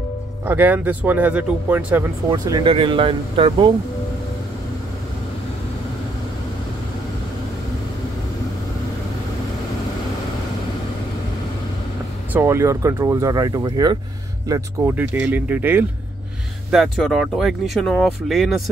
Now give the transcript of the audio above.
Again, this one has a 2.7 4-cylinder inline turbo. So all your controls are right over here. Let's go detail in detail. That's your auto ignition off, lane assist.